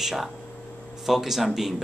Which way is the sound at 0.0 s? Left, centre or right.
Centre.